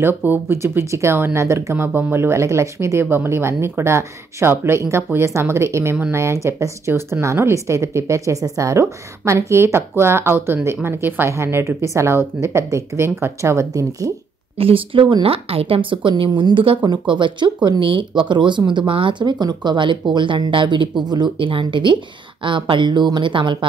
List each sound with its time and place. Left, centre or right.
0.0 s speech: right
1.9 s speech: right
15.0 s speech: right
19.4 s speech: right